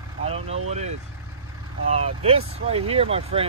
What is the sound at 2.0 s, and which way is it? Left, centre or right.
Speech, centre.